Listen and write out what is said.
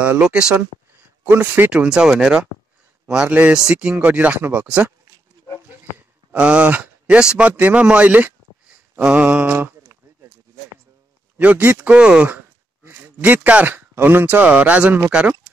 Location कुन fit हुन्छ भनेर उहाँहरूले सिकिङ गरिराख्नु भएको छ। यस मध्येमा म अहिले यो गीतको गीतकार हुनुहुन्छ राजन मुकारो।